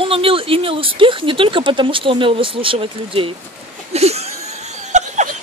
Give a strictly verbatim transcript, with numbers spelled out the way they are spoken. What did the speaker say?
Он умел, имел успех не только потому, что умел выслушивать людей.